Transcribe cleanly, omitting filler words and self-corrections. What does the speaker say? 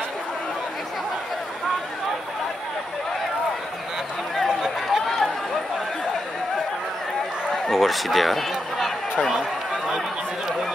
Over सिधे हो। छैन।